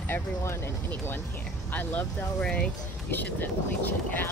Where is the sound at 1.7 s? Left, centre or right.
Left.